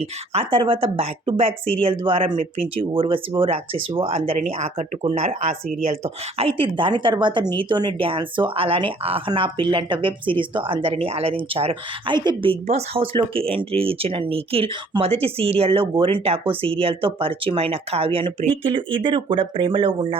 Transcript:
ఆ తర్వాత back to back serial ద్వారా మెప్పించి ఊర్వశివో రాక్షసివో అందరినీ ఆకట్టుకున్నారు ఆ సీరియల్తో. అయితే దాని తర్వాత నీతోని డ్యాన్స్, అలానే ఆహనా పెళ్ళంట వెబ్ సిరీస్తో అందరినీ అలరించారు. అయితే బిగ్ బాస్ హౌస్లోకి ఎంట్రీ ఇచ్చిన నిఖిల్ మొదటి సీరియల్లో గోరింటాకు సీరియల్తో పరిచయమైన కావ్యను నిఖిల్ ఇద్దరు కూడా ప్రేమలో ఉన్నారు.